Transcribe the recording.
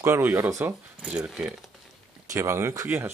추가로 열어서 이제 이렇게 개방을 크게 할.